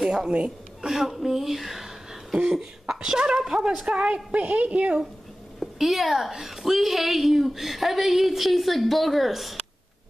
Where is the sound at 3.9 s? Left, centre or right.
Right.